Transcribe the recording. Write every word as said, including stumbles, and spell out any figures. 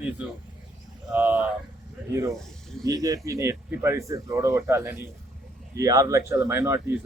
ఆ, మీరు బీజేపీని ఎట్టి పరిస్థితులు ఓడగొట్టాలని ఈ ఆరు లక్షల మైనార్టీస్.